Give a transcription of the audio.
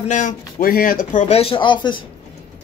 Now, we're here at the probation office.